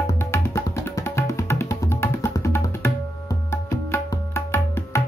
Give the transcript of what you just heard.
(no speech)